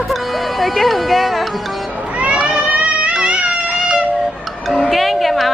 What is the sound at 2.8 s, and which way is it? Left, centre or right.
Music, right.